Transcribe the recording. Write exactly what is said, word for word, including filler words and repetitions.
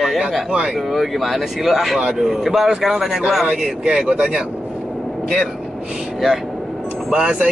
Ya enggak? Tuh gimana sih lu ah? Waduh. Coba lu sekarang tanya gua. Sekarang lagi. Oke, gua tanya. Kir. Ya. Bahasa